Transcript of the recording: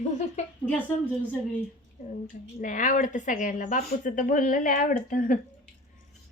घ्या समजून सगळी. नाही, आवडतं सगळ्यांना. बापूचं तर बोलणं लय आवडतं.